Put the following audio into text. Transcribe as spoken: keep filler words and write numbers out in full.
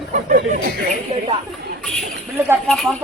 Bill கட்டினா பணத்தை.